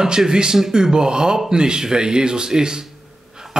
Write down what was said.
Manche wissen überhaupt nicht, wer Jesus ist.